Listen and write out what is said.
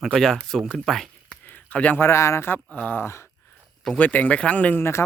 มันก็จะสูงขึ้นไป ครับยางพารานะครับ ผมเคยแต่งไปครั้งหนึ่งนะครับ